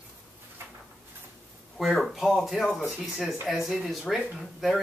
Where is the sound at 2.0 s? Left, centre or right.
Centre.